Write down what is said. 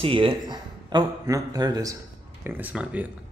See it. Oh, no, there it is. I think this might be it.